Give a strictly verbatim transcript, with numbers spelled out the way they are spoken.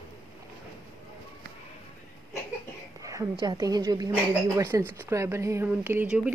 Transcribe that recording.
हम चाहते हैं जो भी हमारे viewers and subscriber हैं, हम उनके लिए जो भी।